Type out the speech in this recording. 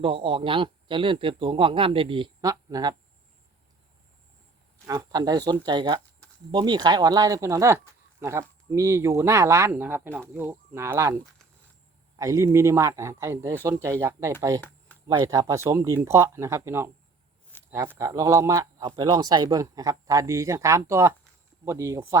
ดอกออกหยังจะเลื่อนเติบโตงอกงามได้ดีเนาะนะครับ เอาท่านใดสนใจก็บ่มีขายออนไลน์เลยพี่น้องเด้อนะครับ มีอยู่หน้าร้านนะครับพี่น้องอยู่หน้าร้าน ไอรินมินิมาร์ทนะท่านใดสนใจอยากได้ไป ไว้ถ้าผสมดินเพาะนะครับพี่น้อง นะครับก็ลองมาเอาไปลองใส่เบิ้งนะครับถ้าดีจังถามตัว บ่ดีก็ฟ